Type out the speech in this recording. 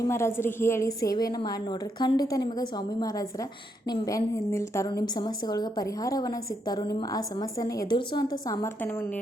ಮಹಾರಾಜರಿಗೆ ಹೇಳಿ ಸೇವೆಯನ್ನು ಮಾಡಿ ನೋಡಿರಿ. ಖಂಡಿತ ನಿಮಗೆ ಸ್ವಾಮಿ ಮಹಾರಾಜರ ನಿಮ್ಮ ಬೆನ್ನು ಹಿಂದೆ ನಿಲ್ತಾರೋ, ನಿಮ್ಮ ಸಮಸ್ಯೆಗಳಿಗೆ ಪರಿಹಾರವನ್ನು ಸಿಗ್ತಾರೋ, ನಿಮ್ಮ ಆ ಸಮಸ್ಯೆನ ಎದುರಿಸುವಂಥ ಸಾಮರ್ಥ್ಯ ನಿಮಗೆ.